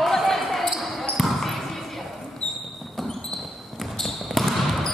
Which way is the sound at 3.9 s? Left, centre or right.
Centre.